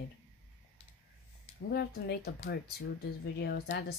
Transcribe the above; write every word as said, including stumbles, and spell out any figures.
I'm gonna have to make a part two of this video. Is that the